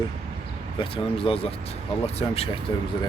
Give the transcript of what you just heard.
Vətənimiz azaddır. Allah cəmi şəhidlərimizə rəhmət.